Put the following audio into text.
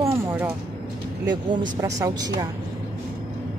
Amor, ó. Legumes pra saltear.